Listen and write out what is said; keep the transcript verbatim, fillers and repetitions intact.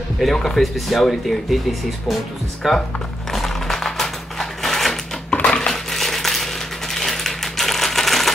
Ele é um café especial, ele tem oitenta e seis pontos S C A.